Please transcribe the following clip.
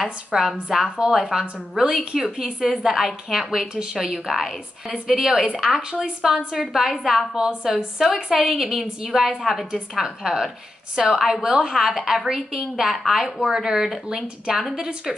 From Zaful. I found some really cute pieces that I can't wait to show you guys. This video is actually sponsored by Zaful, so exciting. It means you guys have a discount code. So I will have everything that I ordered linked down in the description.